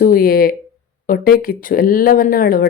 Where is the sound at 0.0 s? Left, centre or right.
Left.